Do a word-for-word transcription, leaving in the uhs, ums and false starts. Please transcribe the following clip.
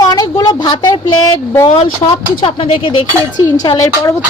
অনেকগুলো ভাতের প্লেট, বল সব কিছু আপনাদেরকে দেখিয়েছি। ইনশাআল্লাহ এর পরবর্তী।